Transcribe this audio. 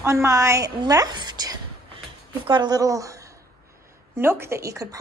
On my left, you've got a little nook that you could